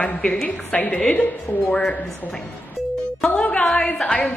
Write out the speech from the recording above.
I'm very excited for this whole thing. Hello guys, I am